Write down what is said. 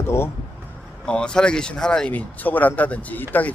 살아계신 하나님이 처벌한다든지 이 땅에.